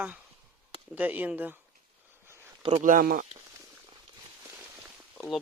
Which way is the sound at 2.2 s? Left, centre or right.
Right.